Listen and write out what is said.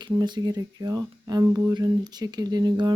Çekilmesi gerekiyor. Ben bu ürünün hiç çekildiğini görmedim.